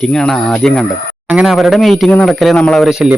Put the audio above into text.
ആണ് ആദ്യം കണ്ടത്. അങ്ങനെ അവരുടെ മീറ്റിംഗ് നടക്കലേ നമ്മൾ അവരെ.